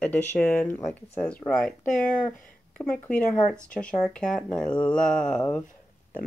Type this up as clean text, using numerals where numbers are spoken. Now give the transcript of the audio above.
Edition, like it says right there. Look at my Queen of Hearts Cheshire Cat, and I love the